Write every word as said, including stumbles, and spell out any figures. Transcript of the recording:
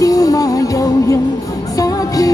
马悠悠，洒脱。